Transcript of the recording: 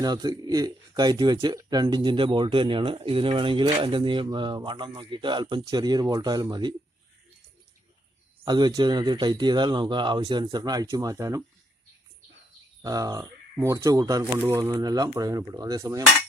ഇതിനകത്ത് കയറ്റി വെച്ച് 2 ഇഞ്ചിന്റെ ബോൾട്ട് തന്നെയാണ്. ഇതിന് വേണമെങ്കിൽ അതിന്റെ വണ്ണം നോക്കിയിട്ട് അല്പം ചെറിയൊരു ബോൾട്ടായാലും മതി. അത് വെച്ച് അതിനകത്ത് ടൈറ്റ് ചെയ്താൽ നമുക്ക് ആവശ്യാനുസരണം അഴിച്ചു മാറ്റാനും മൂർച്ച കൂട്ടാൻ കൊണ്ടുപോകുന്നതിനെല്ലാം പ്രയോജനപ്പെടും. അതേസമയം.